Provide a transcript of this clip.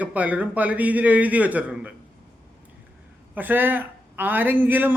പലരും പല രീതിയിൽ എഴുതി വെച്ചിട്ടുണ്ട്. പക്ഷേ ആരെങ്കിലും